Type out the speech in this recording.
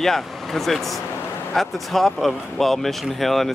Yeah, because it's at the top of, well, Mission Hill, and